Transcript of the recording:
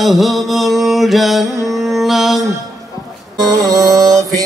لهم الجنة. في.